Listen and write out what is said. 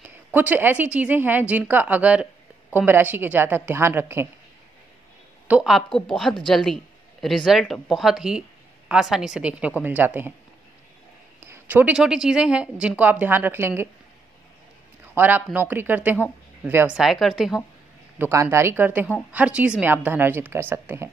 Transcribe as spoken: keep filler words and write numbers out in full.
कुछ ऐसी चीज़ें हैं जिनका अगर कुंभ राशि के जातक ध्यान रखें तो आपको बहुत जल्दी रिजल्ट बहुत ही आसानी से देखने को मिल जाते हैं। छोटी छोटी चीज़ें हैं जिनको आप ध्यान रख लेंगे और आप नौकरी करते हो, व्यवसाय करते हो, दुकानदारी करते हो, हर चीज़ में आप धन अर्जित कर सकते हैं।